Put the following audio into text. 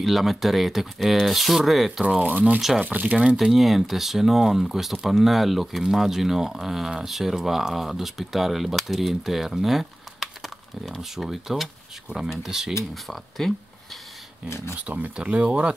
La metterete. Sul retro non c'è praticamente niente se non questo pannello che immagino serva ad ospitare le batterie interne. Vediamo subito, sicuramente sì, infatti. Non sto a metterle ora.